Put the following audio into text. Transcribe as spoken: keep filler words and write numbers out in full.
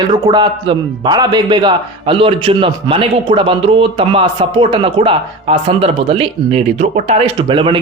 ಎಲ್ಲರೂ ಕೂಡ ಬಹಳ ಬೇಗ ಬೇಗ ಅಲ್ಲು ಅರ್ಜುನ್ ಮನೆಗೂ ಕೂಡ ಬಂದರು, ತಮ್ಮ ಸಪೋರ್ಟ್ ಅನ್ನು ಕೂಡ ಆ ಸಂದರ್ಭದಲ್ಲಿ ನೀಡಿದ್ರು. ಒಟ್ಟಾರೆ ಇಷ್ಟು ಬೆಳವಣಿಗೆ.